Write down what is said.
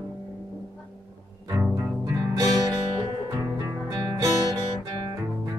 (no speech)